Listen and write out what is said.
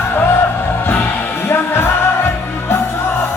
ยังไงที่คนชอบ